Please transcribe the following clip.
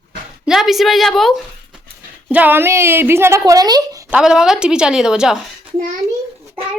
যা পিসির বাড়ি যা বউ, যাও, আমি এই বিছানাটা করে নিই, তারপর তোমাকে টিভি চালিয়ে দেবো, যাও। নানি।